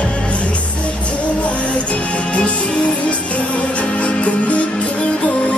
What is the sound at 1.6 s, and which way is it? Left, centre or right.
Music, left.